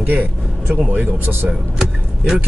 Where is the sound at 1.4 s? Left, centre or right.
Centre.